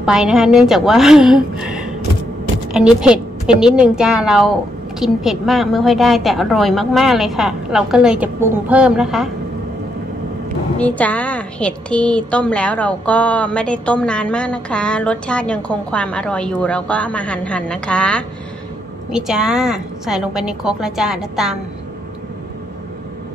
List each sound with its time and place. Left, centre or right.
0.0 s a woman's voice: centre
10.8 s a woman's voice: centre